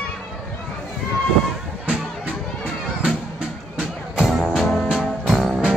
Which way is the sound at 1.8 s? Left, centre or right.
Right.